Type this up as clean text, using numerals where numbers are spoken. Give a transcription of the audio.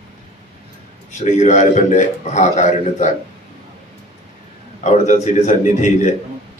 ശ്രീ ഗുരുവായൂരപ്പന്റെ മഹാകാരുണ്യത്താൽ അവിടുത്തെ തിരുസന്നിധിയിലെ.